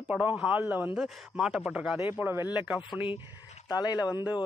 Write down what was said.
படம் ஹாலில் வந்து மாட்டப்பட்டிருக்கு. அதே போல் வெள்ளை கஃப்னி, தலையில் வந்து.